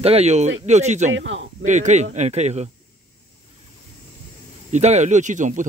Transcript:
大概有六七种，对，可以，哎，可以喝。你大概有六七种不同。